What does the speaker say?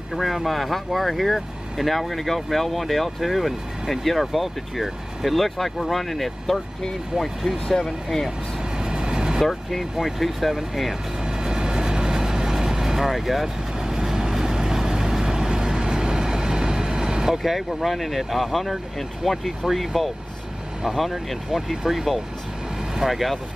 Around my hot wire here, and now we're going to go from L1 to L2 and get our voltage here. It looks like we're running at 13.27 amps. 13.27 amps. All right, guys. Okay, we're running at 123 volts. 123 volts. All right, guys, let's